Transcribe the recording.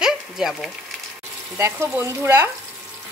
যাব। দেখো বন্ধুরা।